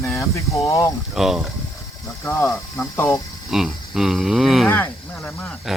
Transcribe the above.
แหนมซี่โครง อ๋อ แล้วก็น้ำตก อืมอืม ง่ายๆไม่อะไรมาก